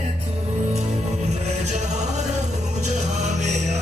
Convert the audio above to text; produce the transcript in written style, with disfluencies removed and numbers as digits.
मैं जहाँ रहूं जहाँ में।